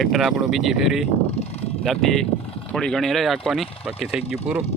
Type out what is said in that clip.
Tractor આપણું બીજી ફેરી દાંતી થોડી ઘણી રહી હાંકવાની, બાકી થઈ ગયું પૂરું.